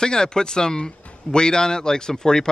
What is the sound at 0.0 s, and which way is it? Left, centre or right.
A man's voice, left.